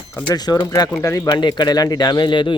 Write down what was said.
Complete showroom track ఉంటుంది. బండి ఎక్కడ ఎలాంటి డ్యామేజ్ లేదు.